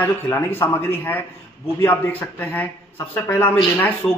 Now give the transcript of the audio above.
जो खिलाने की सामग्री है वो भी आप देख सकते हैं। सबसे पहला हमें लेना है 100।